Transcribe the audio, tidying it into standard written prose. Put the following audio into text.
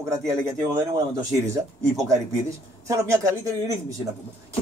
Δημοκρατία, λέει, γιατί εγώ δεν ήμουν με το ΣΥΡΙΖΑ, είπε ο Καρυπίδης, θέλω μια καλύτερη ρύθμιση να πούμε. Και